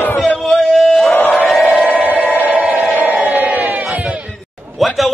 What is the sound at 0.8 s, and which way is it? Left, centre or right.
Battle cry, centre.